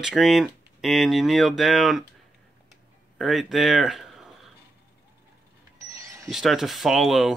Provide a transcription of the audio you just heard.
Screen and you kneel down right there. You start to follow.